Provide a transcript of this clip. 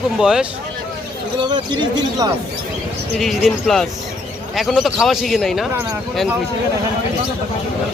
বয়স? এগুলো হবে 30 দিন প্লাস। 30 দিন প্লাস। এখনো তো খাওয়া শিখে নাই না? না, Hand feed।